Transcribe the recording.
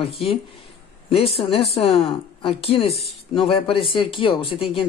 Aqui, não vai aparecer aqui, ó. Você tem que